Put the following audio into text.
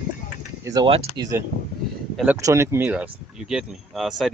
Is a what? Is a electronic mirrors. You get me? Side.